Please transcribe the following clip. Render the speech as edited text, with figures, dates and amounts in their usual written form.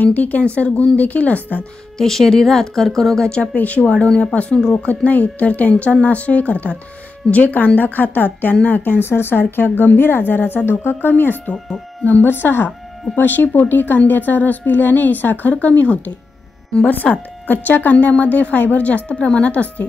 Anti cancer गुण देखील असतात. ते शरीरात कर्करोगाच्या पेशी वाढवण्यापासून रोखत नाही, तर त्यांचा नाशही करतात. जे कांदा खातात त्यांना कॅन्सरसारख्या गंभीर आजाराचा धोका कमी असतो. नंबर 6, उपाशी पोटी कांद्याचा रस पिल्याने साखर कमी होते. नंबर 7, कच्च्या कांद्यामध्ये फायबर जास्त प्रमाणात असते.